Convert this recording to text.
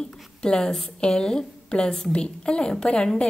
Plus L plus B അല്ലേ? അപ്പോൾ രണ്ട്.